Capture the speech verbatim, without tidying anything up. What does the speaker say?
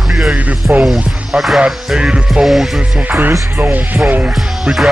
Me eighty-fours. I got eighty-fours and some fresh low pros. We got.